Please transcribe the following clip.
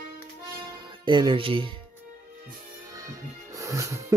Energy.